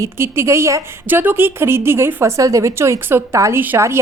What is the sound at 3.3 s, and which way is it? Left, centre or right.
Speech, right.